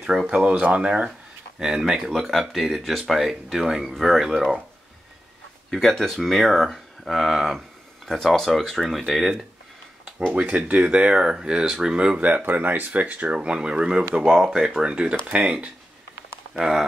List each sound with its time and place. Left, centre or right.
0.0 s speech: centre
2.8 s speech: centre
3.1 s speech: centre
5.7 s speech: centre
10.5 s speech: right
12.2 s speech: right
13.4 s speech: centre
16.5 s speech: centre